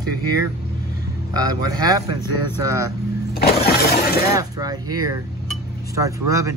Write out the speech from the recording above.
Through here. What happens is the shaft right here starts rubbing.